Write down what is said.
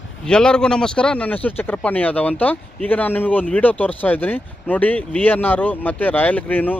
ಎಲ್ಲರಿಗೂ ನಮಸ್ಕಾರ, ನನ್ನ ಹೆಸರು ಚಕ್ರಪಾಣಿ ಯಾದವ್ ಅಂತ. ಈಗ ನಾನು ನಿಮಗೆ ಒಂದು ವಿಡಿಯೋ ತೋರಿಸ್ತಾ ಇದ್ದೀನಿ ನೋಡಿ. VNR ಮತ್ತು ರಾಯಲ್ ಗ್ರೀನು.